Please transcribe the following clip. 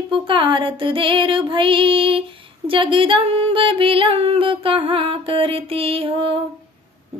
पुकारत देर भई, जगदम्ब विलंब कहाँ करती हो।